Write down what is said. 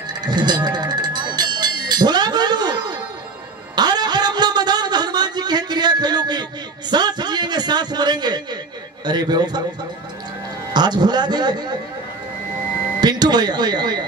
भुला गइलू। अरे अपना मैदान में हनुमान जी की है क्रिया खैलू की साथ जिएंगे साथ मरेंगे। अरे बेवफा आज भुला गए पिंटू भैया।